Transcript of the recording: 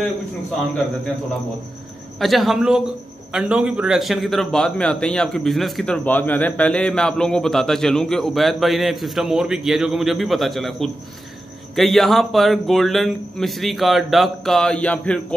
कुछ नुकसान कर देते हैं थोड़ा बहुत। अच्छा, हम लोग अंडों की प्रोडक्शन की तरफ बाद में आते हैं या आपके बिजनेस की तरफ बाद में आते हैं। पहले मैं आप लोगों को बताता चलूं कि उबैद भाई ने एक सिस्टम और भी किया जो कि मुझे अभी पता चला खुद, कि यहाँ पर गोल्डन मिश्री का, डक का या फिर।